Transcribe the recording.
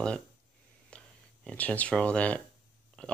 And transfer all that.